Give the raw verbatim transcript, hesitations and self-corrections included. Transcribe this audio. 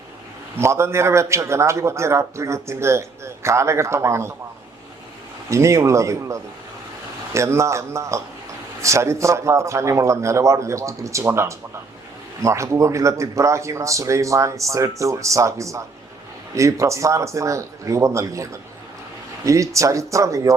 മതനിരപേക്ഷ ജനാധിപത്യ രാഷ്ട്രീയത്തിന്റെ കാലഘട്ടമാണ് ഇനിയുള്ളത് എന്ന ചരിത്ര പ്രാധാന്യമുള്ള നിലപാട് ഉയർത്തിപ്പിടിച്ചുകൊണ്ടാണ് മെഹബൂബ് മില്ലത്ത് ഇബ്രാഹിം സുലൈമാൻ സേട്ട് സാഹിബ് ഈ പ്രസ്ഥാനത്തിന് രൂപം നൽകിയത്. ഈ ചരിത്ര നിയോഗം.